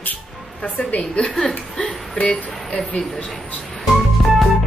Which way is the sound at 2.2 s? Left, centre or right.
Left.